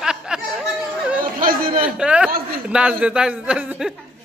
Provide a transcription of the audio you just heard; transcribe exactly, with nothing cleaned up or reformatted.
Nas de, nas de, nas de.